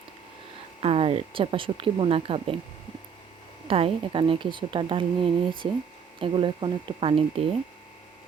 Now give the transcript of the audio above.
আর চেপা শুটকি বোনা খাবে, তাই এখানে কিছুটা ডাল নিয়ে নিয়েছি। এগুলো এখন একটু পানি দিয়ে।